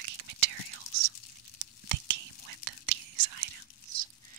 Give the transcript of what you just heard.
Materials that came with these items.